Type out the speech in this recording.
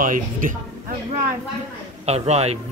Arrived. Arrived. Arrived.